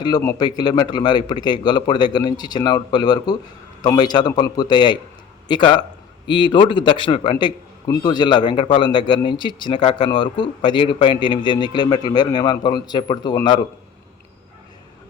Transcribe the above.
30 కిలోమీటర్ల మేర ఇప్పటికే గొల్లపూడి దగ్గర నుంచి చిన్నఆవుటపల్లి వరకు 90% పనులు పూర్తయ్యాయి. ఇక ఈ రోడ్డుకి దక్షిణ వైపు అంటే గుంటూరు జిల్లా వెంకటపాలెం దగ్గర నుంచి చిన్నకాకాని వరకు 17.88 కిలోమీటర్ల మేర నిర్మాణ పనులు చేపడుతూ ఉన్నారు.